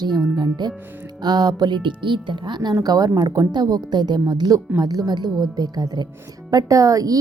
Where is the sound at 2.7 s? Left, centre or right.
Right.